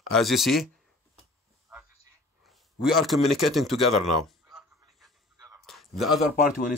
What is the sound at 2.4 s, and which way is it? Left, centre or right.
A man's voice, centre.